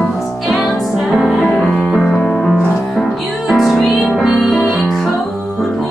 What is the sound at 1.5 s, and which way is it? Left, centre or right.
Music, centre.